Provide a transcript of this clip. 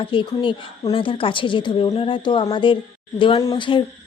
এখনই ওনাদের কাছে যেতে হবে, ওনারা তো আমাদের দেওয়ান মশাইয়ের।